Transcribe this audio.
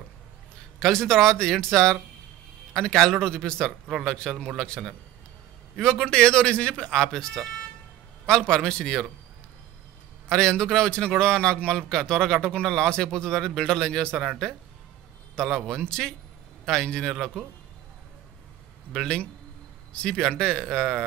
కలిసిన తర్వాత ఏంటి సార్ అని క్యాలిక్యులేటర్ చూపిస్తారు, 2 లక్షలు 3 లక్షలు అని. ఇవ్వకుంటే ఏదో రీజన్ చెప్పి ఆపేస్తారు, వాళ్ళు పర్మిషన్ ఇయ్యరు. అరే ఎందుకురా వచ్చిన గొడవ, నాకు మళ్ళీ త్వరగా కట్టకుండా లాస్ అయిపోతుందని బిల్డర్లు ఏం చేస్తారంటే తల వంచి ఆ ఇంజనీర్లకు బిల్డింగ్ సిపి అంటే.